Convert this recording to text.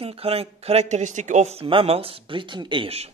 Characteristic of mammals breathing air.